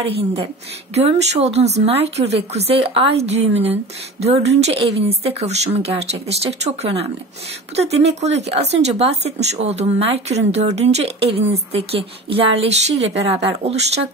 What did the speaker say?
Tarihinde görmüş olduğunuz Merkür ve Kuzey Ay düğümünün 4. evinizde kavuşumu gerçekleşecek. Çok önemli. Bu da demek oluyor ki az önce bahsetmiş olduğum Merkür'ün 4. evinizdeki ilerleyişiyle beraber oluşacak.